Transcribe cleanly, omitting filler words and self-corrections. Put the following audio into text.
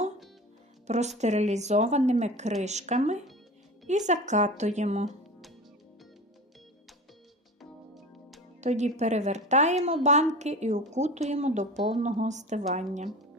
Простерилізованими кришками і закатуємо. Тоді перевертаємо банки і укутуємо до повного остивання.